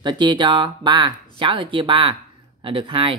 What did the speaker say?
Ta chia cho 3, 6 ta chia 3 là được 2.